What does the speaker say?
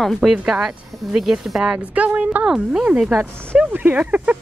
We've got the gift bags going. Oh man, they've got soup here.